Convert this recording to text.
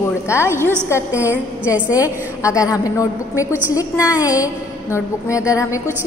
का यूज़ करते हैं। जैसे अगर हमें नोटबुक में कुछ लिखना है, नोटबुक में अगर हमें कुछ।